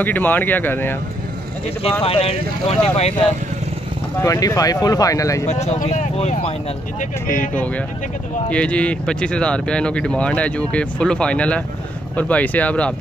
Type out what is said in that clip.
की डिमांड क्या कर रहे हैं आप? इसकी फाइनल 25 है। 25 फुल फाइनल है ये? बच्चों की फुल फाइनल। ठीक हो गया। ये जी 25,000 रुपया इनों की डिमांड है, जो कि फुल फाइनल है। और भाई से आप।